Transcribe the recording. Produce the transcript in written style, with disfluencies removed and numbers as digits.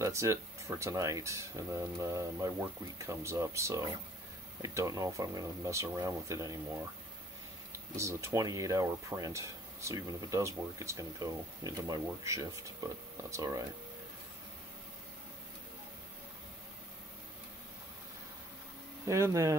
That's it for tonight, and then my work week comes up, so I don't know if I'm going to mess around with it anymore. This is a 28-hour print, so even if it does work, it's going to go into my work shift, but that's alright. And then